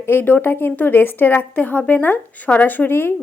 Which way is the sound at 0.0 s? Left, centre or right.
Left.